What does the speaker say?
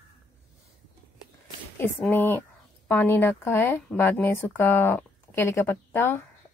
इसमें पानी रखा है, बाद में सूखा केले का पत्ता।